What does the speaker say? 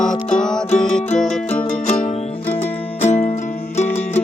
তারে কত।